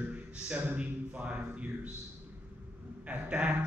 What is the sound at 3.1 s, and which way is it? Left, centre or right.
Speech, right.